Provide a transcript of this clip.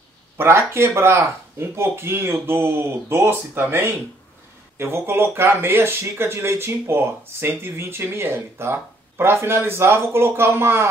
Para quebrar um pouquinho do doce também, eu vou colocar meia xícara de leite em pó, 120 ml, tá? Para finalizar, vou colocar uma